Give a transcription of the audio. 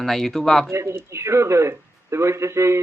Na YouTube'a. Ty jesteś jakiś rudy. Ty byłeś wcześniej.